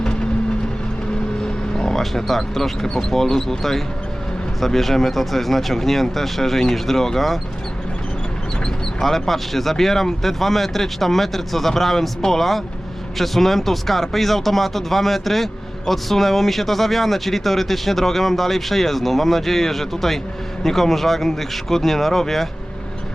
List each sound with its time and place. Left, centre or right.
1.7 s vehicle: centre
2.0 s speech: centre
9.0 s speech: centre